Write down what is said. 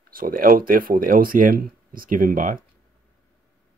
So therefore the LCM is given by.